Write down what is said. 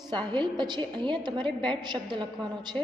સાહિલ, પછી અહીંયા તમારે બેટ શબ્દ લખવાનો છે.